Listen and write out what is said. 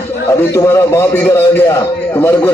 अभी तुम्हारा बाप इधर आ गया, तुम्हारे को।